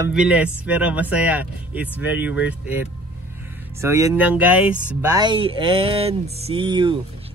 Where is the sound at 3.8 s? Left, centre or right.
Centre.